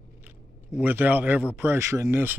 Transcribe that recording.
without ever pressuring this